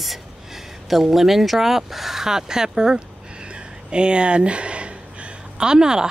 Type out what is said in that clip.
The lemon drop hot pepper, and I'm not a